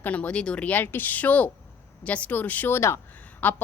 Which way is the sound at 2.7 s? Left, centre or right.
Left.